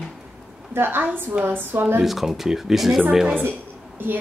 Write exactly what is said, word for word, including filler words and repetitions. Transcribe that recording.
The eyes were swollen. This is concave. This is And then a male. Sometimes it, he.